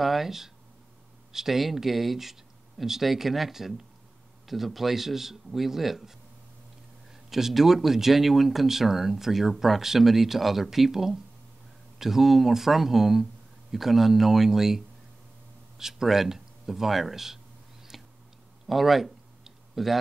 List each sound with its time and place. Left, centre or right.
0.0 s speech: centre
7.2 s speech: centre
15.8 s speech: centre
17.9 s a sound: centre